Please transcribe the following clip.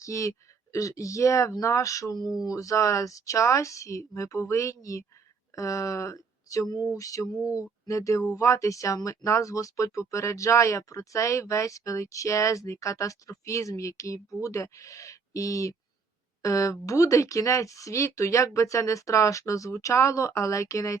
які є в нашому зараз часі, ми повинні цьому всьому не дивуватися. Нас Господь попереджає про цей весь величезний катастрофізм, який буде, і буде кінець світу, як би це не страшно звучало, але кінець.